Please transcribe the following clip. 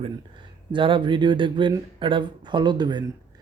যারা ভিডিও দেখবেন একটা ফলো দেবেন।